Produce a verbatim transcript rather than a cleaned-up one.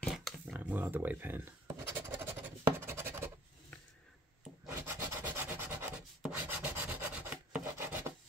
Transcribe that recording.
Right, we'll add the way pen.